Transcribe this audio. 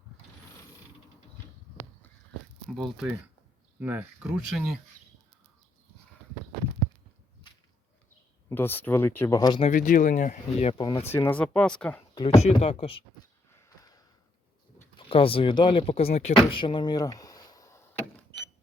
Болти не кручені. Досить велике багажне відділення, є повноцінна запаска, ключі також. Показую далі показники товщиноміра.